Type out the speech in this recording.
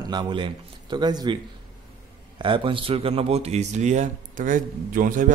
ना भूलें। तो guys, app install करना बहुत ईजिली है। तो गाइस, जो सा भी।